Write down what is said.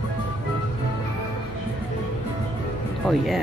Oh yeah.